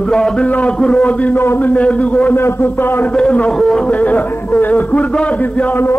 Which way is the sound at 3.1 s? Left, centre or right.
Left.